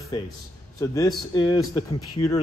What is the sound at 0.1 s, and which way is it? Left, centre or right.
A man's voice, centre.